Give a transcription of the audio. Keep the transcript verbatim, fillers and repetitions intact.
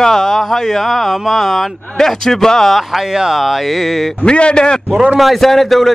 Hayaamaan dhex jibaaxayaaye miyay dheheen? Warwar ma haysaana dawlad.